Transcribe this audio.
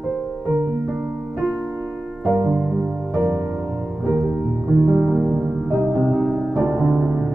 (no speech)